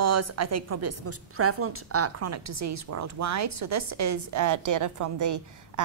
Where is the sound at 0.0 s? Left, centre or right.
Right.